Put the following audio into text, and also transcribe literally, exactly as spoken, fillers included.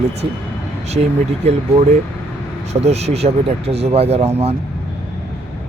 বলেছি, সেই মেডিকেল বোর্ডে সদস্য হিসাবে ডাক্তার জোবায়দা রহমান।